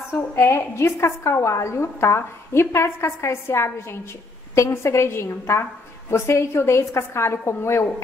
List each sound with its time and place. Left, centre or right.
0.1 s a woman's voice: left